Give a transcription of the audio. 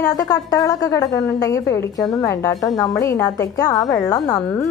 ഇതിനകത്ത് കട്ടകളൊക്കെ കിടക്കുന്നുണ്ടെങ്കിൽ പേടിക്കൊന്നും വേണ്ട കേട്ടോ. നമ്മൾ ഇതിനകത്തേക്ക് ആ വെള്ളം നന്നായി